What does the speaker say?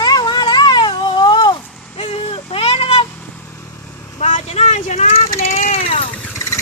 แล้วมาแล้วโอ้โหนี่คือแพ้นะครับ บาจะน่าชนะไปแล้ว